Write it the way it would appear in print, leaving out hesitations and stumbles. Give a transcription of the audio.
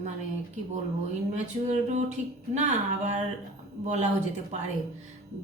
মানে কি বলবো, ইনম্যাচিওরও ঠিক না, আবার বলাও যেতে পারে।